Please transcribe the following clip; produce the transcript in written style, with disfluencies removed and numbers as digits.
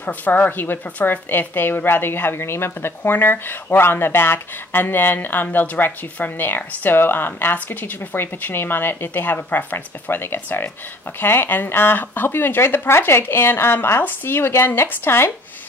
Prefer, he would prefer if they would rather you have your name up in the corner or on the back, and then they'll direct you from there. So ask your teacher before you put your name on it if they have a preference before they get started. Okay, and I hope you enjoyed the project, and I'll see you again next time.